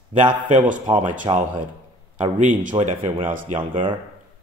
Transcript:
That film was part of my childhood. I really enjoyed that film when I was younger.